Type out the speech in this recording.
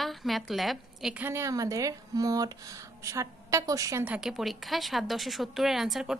Math lab, এখানে আমাদের মোট 60টা কোশ্চেন থাকে পরীক্ষায়, 7 10-এ 70-এর অ্যান্সার করতে।